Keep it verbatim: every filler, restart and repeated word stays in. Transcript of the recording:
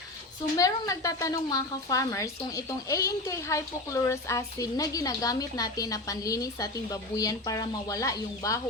So merong nagtatanong mga ka-farmers kung itong A N K hypochlorous acid na ginagamit natin na panlinis sa ating babuyan para mawala yung baho.